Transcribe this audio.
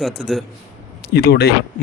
ഇതോടെ.